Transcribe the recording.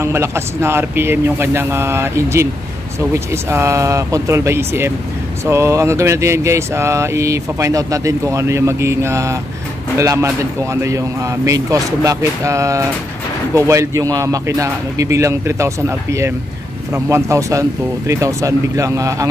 Malakas na RPM yung kanyang engine. So which is controlled by ECM. So ang gagawin natin ngayon guys, i-find out natin kung ano yung magiging malalaman natin kung ano yung main cause kung bakit go wild yung makina, nagbibiglang 3,000 RPM from 1,000 to 3,000 biglang.